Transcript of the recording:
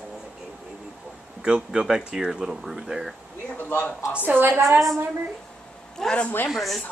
Go back to your little roux there. We have a lot of awkward So what about Adam Lambert? Adam Lambert is